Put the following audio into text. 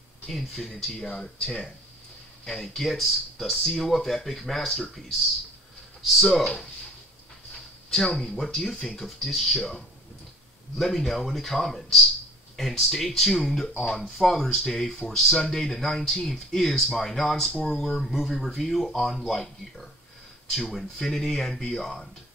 Infinity out of 10. And it gets the seal of epic masterpiece. So, tell me, what do you think of this show? Let me know in the comments. And stay tuned on Father's Day for Sunday the 19th is my non-spoiler movie review on Lightyear. To Infinity and Beyond.